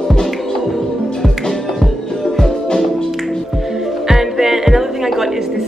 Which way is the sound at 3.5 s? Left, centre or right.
Centre.